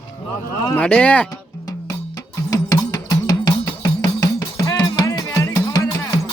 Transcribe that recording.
માડે. હે મારી મેલડી ખમા.